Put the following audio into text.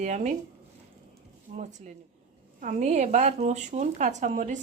আমি মচলে নেব। আমি এবার রসুন কাঁচামরিচ।